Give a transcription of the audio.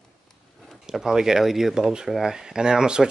I'll probably get LED bulbs for that. And then I'm gonna switch.